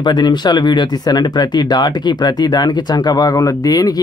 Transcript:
10 నిమిషాలు వీడియో తీస్తానండి. ప్రతి డాట్కి ప్రతి దానికి చంక భాగంలో దేనికి.